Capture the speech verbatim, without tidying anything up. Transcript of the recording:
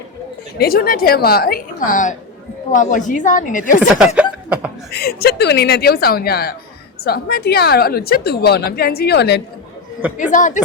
နေချိုနတ်ထဲမှာအဲ့မှာဟိုပါပေါ့ရည်းစားအနေနဲ့သရုပ်ဆောင်ချစ်သူအနေနဲ့သရုပ်ဆောင်ကြတာဆိုတော့အမှတ်တရကတော့အဲ့လိုချစ်သူပေါ့နော်ပြန်ကြည့်ရောလဲဒီစား။